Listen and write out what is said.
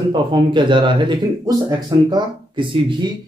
perform किया जा रहा है, लेकिन उस एक्शन का किसी भी